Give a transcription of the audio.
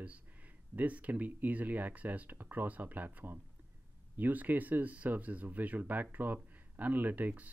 This can be easily accessed across our platform. Use cases serves as a visual backdrop, analytics,